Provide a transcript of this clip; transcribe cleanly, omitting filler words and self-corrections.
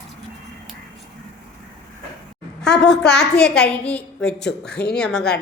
അപ്പോൾ ക്ലാത്തിയെ കഴുകി വെച്ചു. ഇനി നമുക്ക്.